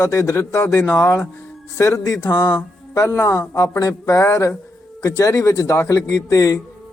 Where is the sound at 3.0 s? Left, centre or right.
Left.